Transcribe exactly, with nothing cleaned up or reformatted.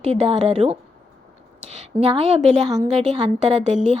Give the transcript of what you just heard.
ದಾರರು ನ್ಯಾಯಬೆಲೆ ಅಂಗಡಿ ಅಂತರದಲ್ಲಿ.